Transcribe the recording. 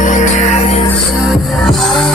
Trying so hard.